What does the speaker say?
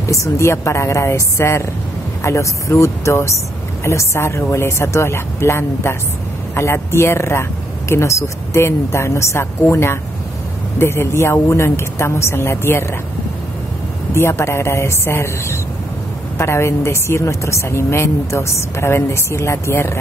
Es un día para agradecer a los frutos, a los árboles, a todas las plantas, a la tierra que nos sustenta, nos acuna desde el día uno en que estamos en la tierra. Día para agradecer, para bendecir nuestros alimentos, para bendecir la tierra.